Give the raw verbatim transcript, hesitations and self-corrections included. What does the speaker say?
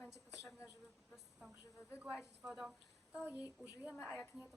Będzie potrzebne, żeby po prostu tą grzywę wygładzić wodą, to jej użyjemy, a jak nie, to